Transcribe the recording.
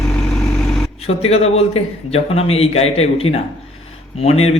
সত্যি কথা বলতে যখন আমি এই গাড়িটায় উঠি না, মনের